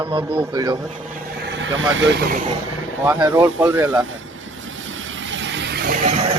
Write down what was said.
બહુ પડ્યો છે, તમે જોઈ શકો છો, વાહે રોડ પલરેલા છે.